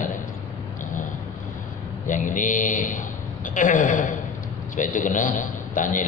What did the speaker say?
Yang ini sebab itu kena tanya.